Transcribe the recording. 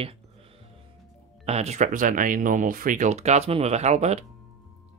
Just represent a normal Freeguild Guardsman with a halberd.